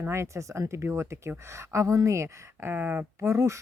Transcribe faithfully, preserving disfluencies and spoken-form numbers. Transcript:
Починається з антибіотиків, а вони е, порушують.